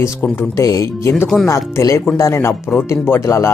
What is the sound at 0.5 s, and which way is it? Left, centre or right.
Speech, left.